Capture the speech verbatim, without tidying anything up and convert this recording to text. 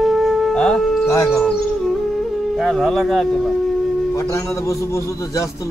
हा? काय करावं? काय झालं काय तुला? पटांगणात बसू बसू तर जास्त.